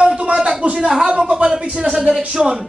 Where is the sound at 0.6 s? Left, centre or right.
Right.